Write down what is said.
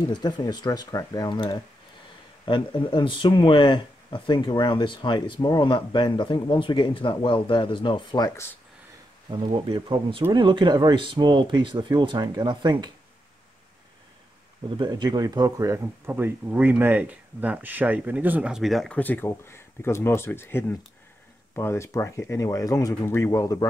There's definitely a stress crack down there, and somewhere I think around this height, it's more on that bend. I think once we get into that weld there, there's no flex and there won't be a problem. So we're only looking at a very small piece of the fuel tank, and I think with a bit of jiggly pokery I can probably remake that shape, and it doesn't have to be that critical because most of it's hidden by this bracket anyway, as long as we can re-weld the bracket.